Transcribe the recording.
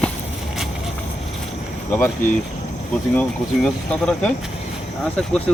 ব্যাপার কি, coaching coaching আছিস না তোরা কেউ? আচ্ছা, কোচিং।